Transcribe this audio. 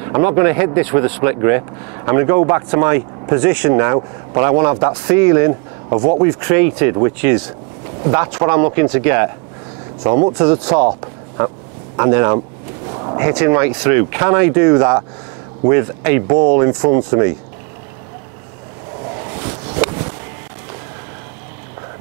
I'm not going to hit this with a split grip. I'm going to go back to my position now, but I want to have that feeling of what we've created, which is, that's what I'm looking to get. So I'm up to the top and then I'm hitting right through. Can I do that with a ball in front of me?